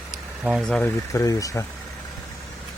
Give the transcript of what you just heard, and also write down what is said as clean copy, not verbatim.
Так, зараз відкрию ще.